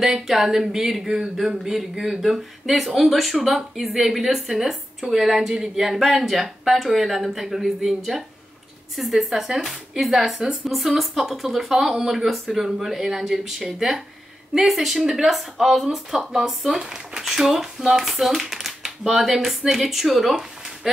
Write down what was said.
Denk geldim, bir güldüm, bir güldüm. Neyse, onu da şuradan izleyebilirsiniz. Çok eğlenceliydi yani bence. Ben çok eğlendim tekrar izleyince. Siz de isterseniz izlersiniz. Mısır nasıl patlatılır falan onları gösteriyorum. Böyle eğlenceli bir şeydi. Neyse, şimdi biraz ağzımız tatlansın. Şu Nuts'ın bademlisine geçiyorum.